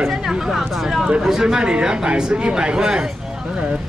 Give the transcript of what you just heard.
真的很好吃哦。我不是卖你200，是100块。